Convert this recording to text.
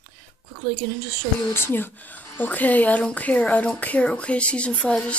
Quickly gonna just show you what's new. Okay, I don't care, I don't care. Okay, season 5 is